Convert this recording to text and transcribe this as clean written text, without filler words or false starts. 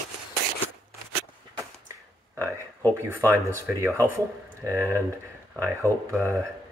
I hope you find this video helpful, and I hope